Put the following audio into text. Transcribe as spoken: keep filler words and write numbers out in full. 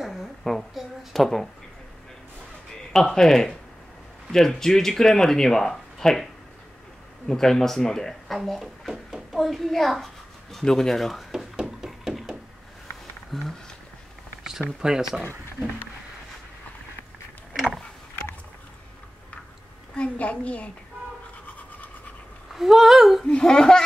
うん、多分。あ、はいはい。じゃあじゅうじくらいまでには、はい、向かいますので。あれ、おいしいよ。どこにある？下のパン屋さん。うん。パンダにある。わお。